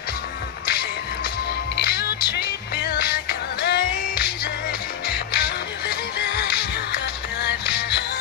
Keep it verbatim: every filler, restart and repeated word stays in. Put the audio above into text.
Mm, baby. You treat me like a lady. Love you, baby. You got me like that.